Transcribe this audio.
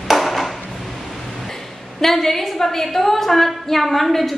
Nah, jadi seperti itu, sangat nyaman dan juga